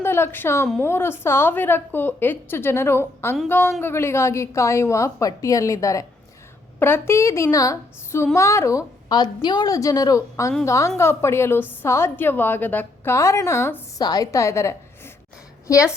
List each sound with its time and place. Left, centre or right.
0.0 s a woman's voice: left
6.7 s a woman's voice: left
9.0 s a woman's voice: left
9.6 s a woman's voice: left
13.1 s a woman's voice: left
14.0 s a woman's voice: left